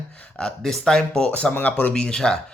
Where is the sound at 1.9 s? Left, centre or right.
Centre.